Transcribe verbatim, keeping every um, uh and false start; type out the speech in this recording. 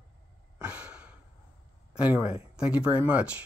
Anyway, thank you very much.